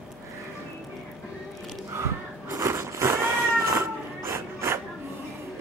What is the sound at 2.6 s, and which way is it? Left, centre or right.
Cat, right.